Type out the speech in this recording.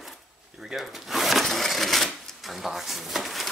Here we go. Unboxing.